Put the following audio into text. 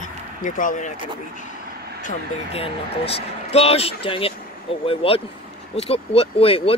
You're probably not gonna become big again, Knuckles. Gosh dang it. Oh, wait, what? What's go? What? Wait, what?